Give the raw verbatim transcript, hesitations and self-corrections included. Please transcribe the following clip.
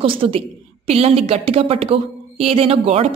వస్తుంది. పిల్లల్ని గట్టిగా పట్టుకో, ఏదైనా గోడ.